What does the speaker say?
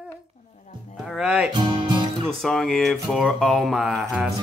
All right, little song here for all my high school.